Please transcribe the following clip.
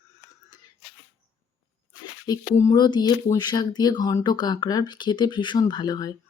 এই কুমড়ো দিয়ে পুঁই শাক দিয়ে ঘন্ট কাঁকড়ার খেতে ভীষণ ভালো হয়।